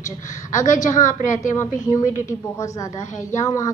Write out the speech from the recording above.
अगर जहां आप रहते हैं वहाँ पे ह्यूमिडिटी बहुत ज़्यादा है या वहाँ।